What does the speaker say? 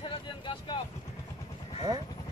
হ্যাঁ।